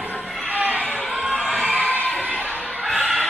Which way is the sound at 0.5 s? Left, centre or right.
Right.